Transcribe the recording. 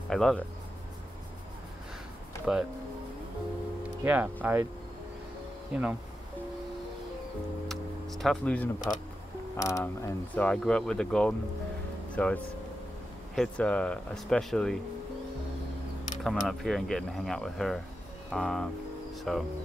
I love it. But yeah, you know, it's tough losing a pup. And so I grew up with a golden, so it's hits especially coming up here and getting to hang out with her. So.